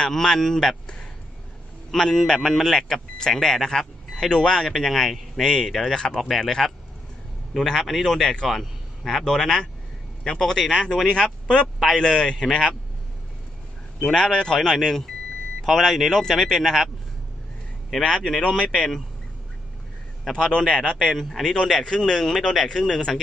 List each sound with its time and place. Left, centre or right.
0.0 s a man's voice: centre
5.9 s a man's voice: centre
14.0 s a man's voice: centre
18.4 s a man's voice: centre
20.3 s a man's voice: centre